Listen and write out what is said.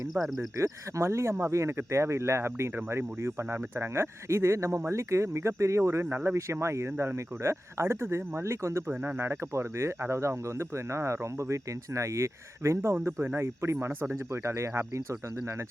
வெண்பா இருந்துட்டு மல்லி அம்மாவே எனக்கு தேவையில்லை அப்படின்ற மாதிரி முடிவு பண்ண ஆரம்பிச்சாங்க. இது நம்ம மல்லிக்கு மிகப்பெரிய ஒரு நல்ல விஷயமா இருந்தாலுமே கூட அடுத்தது மல்லிக்கு வந்து இப்போ என்ன நடக்க போகிறது, அதாவது அவங்க வந்து இப்போ என்ன ரொம்பவே டென்ஷன் ஆகி வெண்பா வந்து இப்போ என்ன இப்படி மனசுடைஞ்சு போயிட்டாலே அப்படின்னு சொல்லிட்டு வந்து நினச்சி.